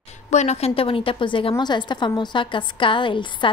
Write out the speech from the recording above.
Bueno, gente bonita, pues llegamos a esta famosa cascada del Salto.